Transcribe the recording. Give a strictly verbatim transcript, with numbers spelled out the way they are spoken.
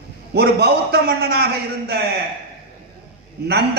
ஒரு பௌத்த மன்னனாக இருந்த நந்த.